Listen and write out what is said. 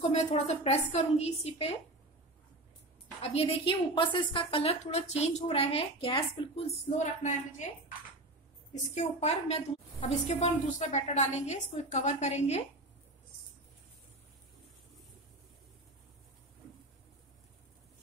इसको मैं थोड़ा सा प्रेस करूंगी इसी पे। अब ये देखिए ऊपर से इसका कलर थोड़ा चेंज हो रहा है। गैस बिल्कुल स्लो रखना है मुझे। इसके ऊपर मैं अब इसके ऊपर हम दूसरा बैटर डालेंगे, इसको कवर करेंगे।